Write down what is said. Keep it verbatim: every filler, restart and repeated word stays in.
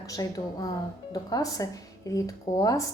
Вже йду до каси від Коас.